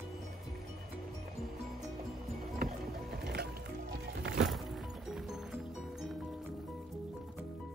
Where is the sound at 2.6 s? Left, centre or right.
Right.